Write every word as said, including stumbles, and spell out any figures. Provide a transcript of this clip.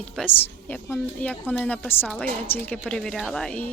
Підпис, як, вон, як вони написали, я тільки перевіряла і.